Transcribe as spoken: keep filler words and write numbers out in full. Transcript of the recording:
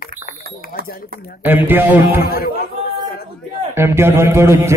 Empty out, empty out one point.